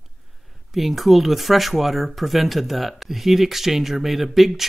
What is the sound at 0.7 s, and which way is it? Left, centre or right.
Speech, centre.